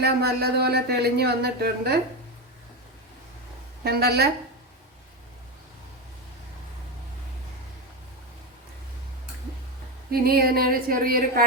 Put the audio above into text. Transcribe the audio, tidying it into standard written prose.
എല്ലാം നല്ലതുപോലെ തെളിഞ്ഞു വന്നിട്ടുണ്ട്, കണ്ടല്ലേ? ഇനി ഇതിനൊരു ചെറിയൊരു